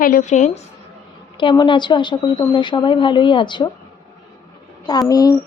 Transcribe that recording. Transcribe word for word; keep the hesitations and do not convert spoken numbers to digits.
Hello friends, কেমন আছো? আশা করি তোমরা সবাই ভালোই আছো। তা আমি।